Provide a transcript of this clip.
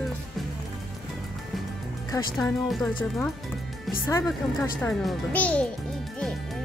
Kaç tane oldu acaba? Bir say bakalım kaç tane oldu? 1, 2,